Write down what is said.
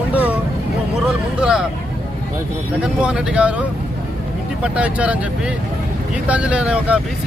3 రోజుల ముందుర జగన్మోహన్ రెడ్డి గారు ఇంటి పట్టా ఇచ్చారని చెప్పి గీతాంజలి అనే ఒక బీసీ